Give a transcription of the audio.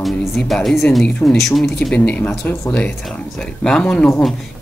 ریزی برای زندگیتون نشون می‌ده که به نعمت‌های خدا احترام می‌ذارید. و اما نهم.